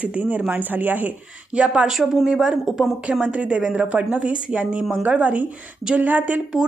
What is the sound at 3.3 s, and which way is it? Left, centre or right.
Speech, right.